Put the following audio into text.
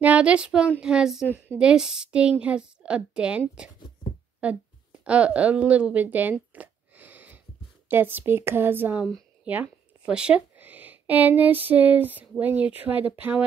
Now this thing has a dent, a little bit dent. That's because, yeah, for sure. And this is when you try to power.